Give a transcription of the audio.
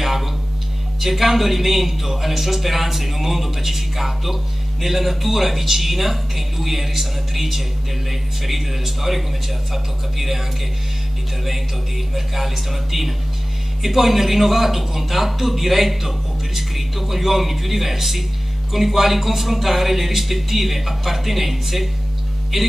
Cercando alimento alla sua speranza in un mondo pacificato, nella natura vicina, che in lui è risanatrice delle ferite della storia, come ci ha fatto capire anche l'intervento di Mercalli stamattina, e poi nel rinnovato contatto, diretto o per iscritto, con gli uomini più diversi, con i quali confrontare le rispettive appartenenze e